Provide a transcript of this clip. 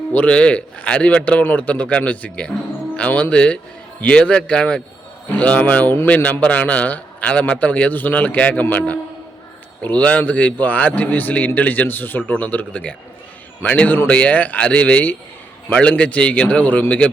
ஒரு அறிவற்றவன் ஒருத்தன் இருக்கான்னு வச்சுக்கங்க. அவன் வந்து எதை அவன் உண்மை நம்புறான்னா அதை மற்றவங்க எது சொன்னாலும் கேட்க மாட்டான். ஒரு உதாரணத்துக்கு இப்போ ஆர்டிஃபிஷியல் இன்டெலிஜென்ஸ்னு சொல்லிட்டு ஒன்று வந்துருக்குதுங்க. மனிதனுடைய அறிவை மழுங்கச் செய்கின்ற ஒரு மிக.